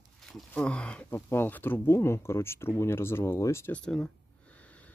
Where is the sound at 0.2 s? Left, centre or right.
Centre.